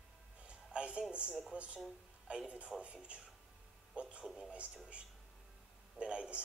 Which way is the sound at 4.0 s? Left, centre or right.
Right.